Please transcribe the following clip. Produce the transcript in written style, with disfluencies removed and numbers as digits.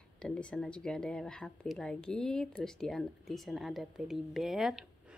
Dan di sana juga ada hati lagi. Terus di sana ada teddy bear.